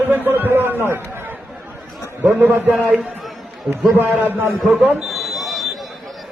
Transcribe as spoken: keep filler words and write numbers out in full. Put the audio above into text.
কোনো খেলোয়াড় নয়। ধন্যবাদ জানাই জুবায়ের আদনান খোকন।